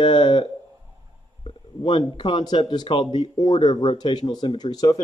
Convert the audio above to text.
One concept is called the order of rotational symmetry. So if